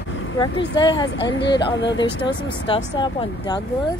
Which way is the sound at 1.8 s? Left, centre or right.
Left.